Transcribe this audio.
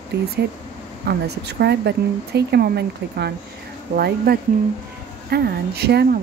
Please hit on the subscribe button, take a moment, click on like button and share my